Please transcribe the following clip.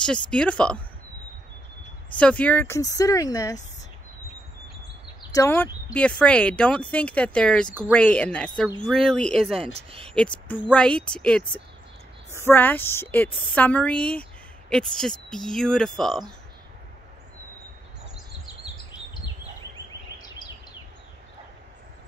Just beautiful. So if you're considering this, don't be afraid. Don't think that there's gray in this. There really isn't. It's bright, it's fresh, it's summery. It's just beautiful.